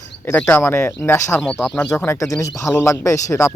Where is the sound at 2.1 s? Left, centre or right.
Left.